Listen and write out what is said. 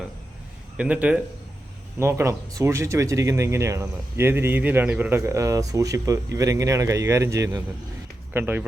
എന്നിട്ട് നോക്കണം സൂക്ഷിച്ച് വെച്ചിരിക്കുന്നത് എങ്ങനെയാണെന്ന്, ഏത് രീതിയിലാണ് ഇവരുടെ സൂക്ഷിപ്പ്, ഇവരെങ്ങനെയാണ് കൈകാര്യം ചെയ്യുന്നതെന്ന്. കണ്ടോ.